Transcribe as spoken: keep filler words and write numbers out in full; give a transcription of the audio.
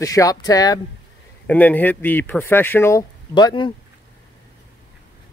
The shop tab and then hit the professional button.